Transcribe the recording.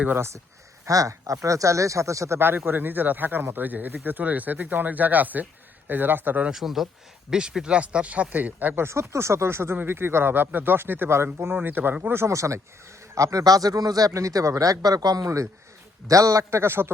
ঘর আছে। হ্যাঁ, আপনারা চাইলে সাথে সাথে বাড়ি করে নিজেরা থাকার মতো। এই যে এদিক দিয়ে চলে গেছে, এদিক দিয়ে অনেক জায়গা আছে। এই যে রাস্তাটা অনেক সুন্দর, 20 ফিট রাস্তার সাথে একবার 70 শতাংশ জমি বিক্রি করা হবে। আপনি 10 নিতে পারেন, 15 নিতে পারেন, কোনো সমস্যা নেই। আপনার বাজেট অনুযায়ী আপনি নিতে পারবেন একবারে কম মূল্যে, 1.5 লাখ টাকা শতক।